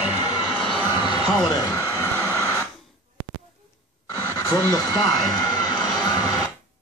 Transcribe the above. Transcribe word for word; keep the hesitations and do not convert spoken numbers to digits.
Holiday. From the five.